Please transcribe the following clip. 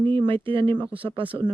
May tinanim ako sa paso na.